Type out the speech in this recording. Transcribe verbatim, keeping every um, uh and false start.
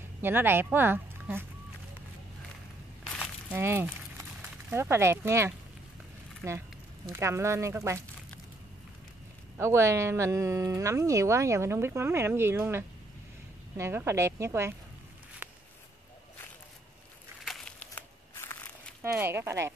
Nhìn nó đẹp quá à. Nè, rất là đẹp nha. Nè, mình cầm lên nha các bạn. Ở quê mình nấm nhiều quá, giờ mình không biết nấm này nấm gì luôn nè. Nè, rất là đẹp nha các bạn. Cái này rất là đẹp.